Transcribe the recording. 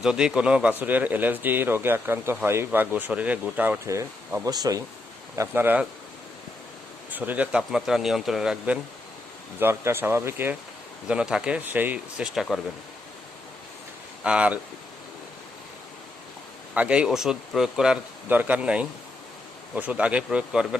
যদি কোনো বাছুরের এলএসডি রোগে আক্রান্ত হয় বা শরীরে গোটা ওঠে, অবশ্যই আপনারা শরীরের তাপমাত্রা নিয়ন্ত্রণে রাখবেন, জ্বরটা স্বাভাবিকে যেন থাকে সেই চেষ্টা করবেন। আর আগেই ওষুধ প্রয়োগ করার দরকার নাই, ওষুধ আগে প্রয়োগ করবেন।